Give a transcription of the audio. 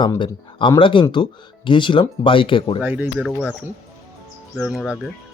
নামবেন। আমরা কিন্তু গিয়েছিলাম বাইকে করে। রাইডেই বেরোবো এখন, বেরোনোর আগে।